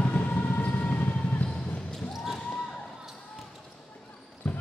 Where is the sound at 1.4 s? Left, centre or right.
Centre.